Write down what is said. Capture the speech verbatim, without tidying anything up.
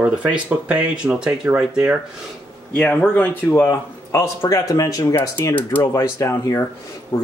Or the Facebook page, and it'll take you right there. Yeah, and we're going to, uh, also forgot to mention, we got a standard drill vise down here. We're